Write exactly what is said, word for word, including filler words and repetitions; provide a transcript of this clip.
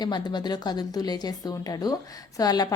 మధ్య మధ్యలో కదులుతూ లేచేస్తూ ఉంటాడు. సో అలా.